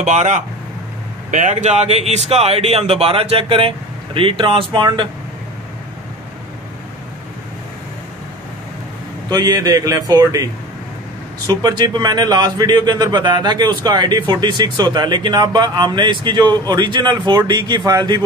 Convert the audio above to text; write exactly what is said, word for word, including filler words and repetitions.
दोबारा बैक जाके इसका आईडी हम दोबारा चेक करें, रीट्रांसपॉन्ड, तो ये देख लें four D super chip. मैंने लास्ट वीडियो के अंदर बताया था कि उसका आईडी छियालीस होता है, लेकिन अब हमने इसकी जो original four D की फाइल थी।